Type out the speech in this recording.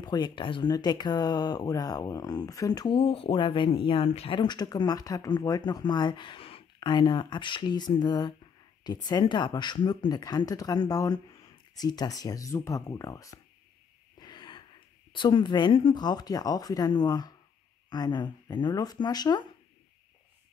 Projekt, also eine Decke oder für ein Tuch oder wenn ihr ein Kleidungsstück gemacht habt und wollt nochmal eine abschließende, dezente, aber schmückende Kante dran bauen, sieht das hier super gut aus. Zum Wenden braucht ihr auch wieder nur eine Wendeluftmasche.